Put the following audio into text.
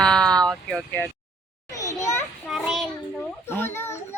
ആ, okay okay. പറയുന്നു.